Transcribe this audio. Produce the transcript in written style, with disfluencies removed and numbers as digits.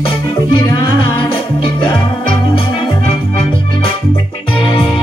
Hinahanap kita.